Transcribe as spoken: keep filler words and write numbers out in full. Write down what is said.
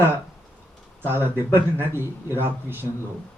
చాలా దెబ్బతిన్నది ఇరాక్ విషయంలో.